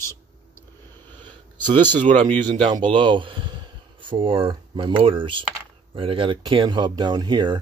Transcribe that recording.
So this is what I'm using down below for my motors, right? I got a CAN hub down here.